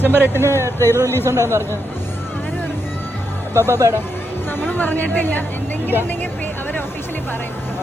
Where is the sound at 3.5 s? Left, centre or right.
Right.